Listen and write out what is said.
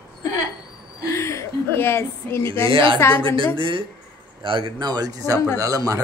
S, இன்னைக்கு வந்து sir வந்து யார்கிட்டனா வலிச்சு சாப்பிட்றதால.